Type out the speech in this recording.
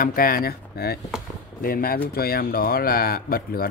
5K nhá. Đấy. Lên mã giúp cho em đó là bật lửa.